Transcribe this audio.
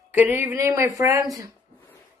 Good evening, my friends.